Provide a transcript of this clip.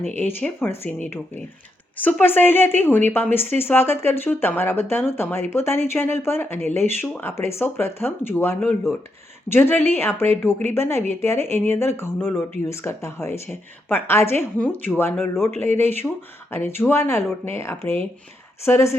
અને એ છે ફણસીની ઢોકળી. સુપર સહેલીયાથી હું નીપા મિસ્ત્રી સ્વાગત કરું છું તમારા બધાનું તમારી પોતાની ચેનલ પર. અને લઈશું આપણે સૌપ્રથમ જુવારનો લોટ. જનરલી આપણે ઢોકળી બનાવીએ ત્યારે એની અંદર ઘઉંનો લોટ યુઝ કરતા હોય છે, પણ આજે હું જુવારનો લોટ લઈ રહી છું અને જુવારના લોટને આપણે સરસ